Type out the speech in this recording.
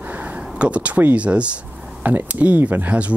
Got the tweezers, and it even has